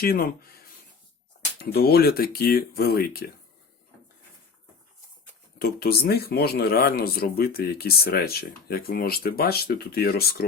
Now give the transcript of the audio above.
Чином доволі таки великі. Тобто з них можна реально зробити якісь речі. Як ви можете бачити, тут є розкрой.